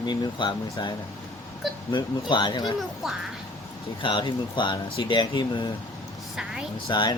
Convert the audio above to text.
มีมือขวามือซ้ายนะมือขวาใช่ไหม ที่มือขวา สีขาวที่มือขวานะสีแดงที่มือ ซ้าย มือซ้าย